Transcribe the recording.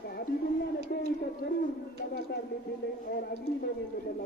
हबीबुल्लाह ने 2 विकेट जरूर लगातार ली थी और अगली 2 गेंदों पर।